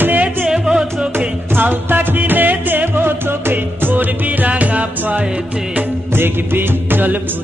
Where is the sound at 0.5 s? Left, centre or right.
Centre.